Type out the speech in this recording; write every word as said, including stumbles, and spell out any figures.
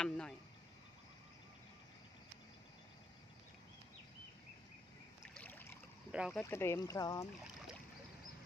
ำหน่อย เราก็เตรียมพร้อม